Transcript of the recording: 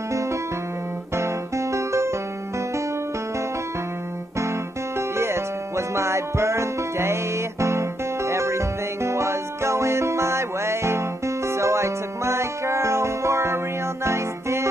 It was my birthday. Everything was going my way. So I took my girl for a real nice dinner.